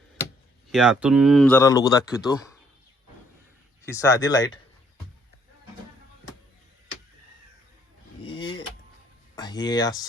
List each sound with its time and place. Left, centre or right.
0.7 s speech: centre
3.8 s speech: centre
8.2 s a sound: centre
9.3 s speech: centre